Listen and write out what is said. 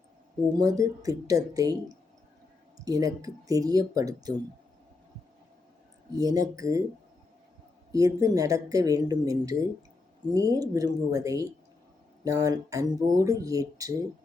உமது திட்டத்தை எனக்கு தெரியப்படுத்தும். எனக்கு எது நடக்க வேண்டுமென்று நீர் விரும்புவதை நான் அன்போடு ஏற்று.